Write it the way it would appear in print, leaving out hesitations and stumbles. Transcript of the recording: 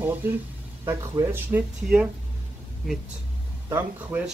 Oder der Querschnitt hier mit dem Querschnitt.